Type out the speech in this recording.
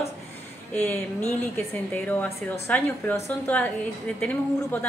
Mili, que se integró hace 2 años, pero son todas, tenemos un grupo tan